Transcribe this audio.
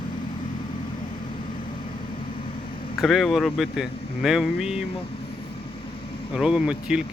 Криво робити не вміємо. Робимо тільки.